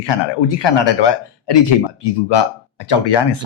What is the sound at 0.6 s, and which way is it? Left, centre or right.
Speech, left.